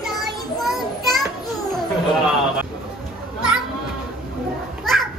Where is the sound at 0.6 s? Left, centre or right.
Centre.